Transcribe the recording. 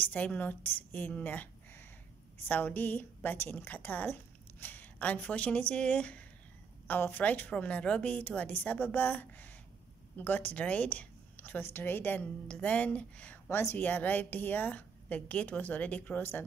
Time not in Saudi but in Qatar. Unfortunately, our flight from Nairobi to Addis Ababa got delayed. It was delayed, and then once we arrived here, the gate was already closed. And